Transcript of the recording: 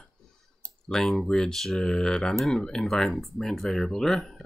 language라는 environment variable을.